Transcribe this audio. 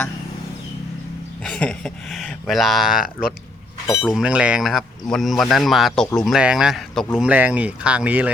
เวลารถตกหลุมแรงๆนะครับ วันนั้นมาตกหลุมแรงนะ ตกหลุมแรงนี่ข้างนี้เลย